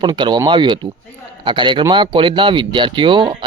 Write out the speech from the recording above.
કરવામાં આવ્યું હતું. આ કાર્યક્રમમાં કોલેજના વિદ્યાર્થીઓ.